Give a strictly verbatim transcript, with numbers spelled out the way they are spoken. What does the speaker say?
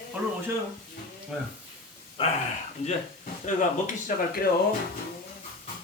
얼른 오셔요. 네. 아, 이제 저희가 먹기 시작할게요.